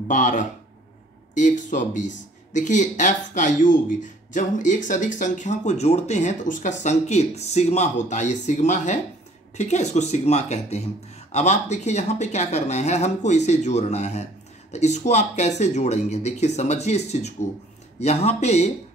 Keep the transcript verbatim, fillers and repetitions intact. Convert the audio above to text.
बारह, एक सौ बीस। देखिए एफ का योग, जब हम एक से अधिक संख्या को जोड़ते हैं तो उसका संकेत सिग्मा होता है। ये सिग्मा है, ठीक है, इसको सिग्मा कहते हैं। अब आप देखिए यहाँ पे क्या करना है, हमको इसे जोड़ना है। तो इसको आप कैसे जोड़ेंगे, देखिए समझिए इस चीज़ को। यहाँ पे।